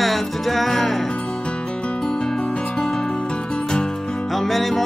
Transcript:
Have to die? How many more?